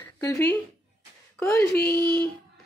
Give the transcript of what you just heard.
Kulfi Kulfi.